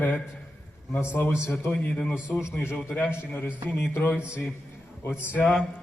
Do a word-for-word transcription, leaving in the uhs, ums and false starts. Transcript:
На славу святої єдиносущної, животворящої нероздільній Тройці, Отця.